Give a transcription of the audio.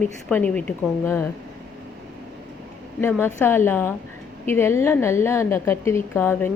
Mix பண்ணி விட்டுக்கோங்க. இந்த மசாலா இதெல்லாம் நல்லா அந்த கத்திரிக்காய்.